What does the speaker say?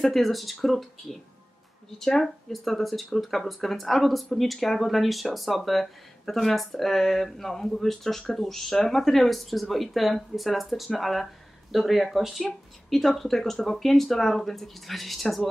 Niestety jest dosyć krótki. Widzicie? Jest to dosyć krótka bluzka, więc albo do spódniczki, albo dla niższej osoby. Natomiast no, mógłby być troszkę dłuższy. Materiał jest przyzwoity, jest elastyczny, ale dobrej jakości. I top tutaj kosztował 5 dolarów, więc jakieś 20 zł.